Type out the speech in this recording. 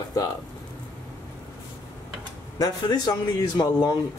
Like that. Now for this I'm going to use my long